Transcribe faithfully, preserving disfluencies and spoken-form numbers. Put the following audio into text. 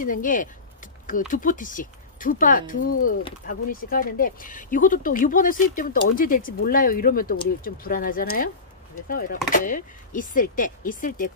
게 그 두 포트씩 두 바, 음. 두 바구니씩 하는데 이것도 또 이번에 수입되면 또 언제 될지 몰라요. 이러면 또 우리 좀 불안하잖아요. 그래서 여러분들 있을 때 있을 때.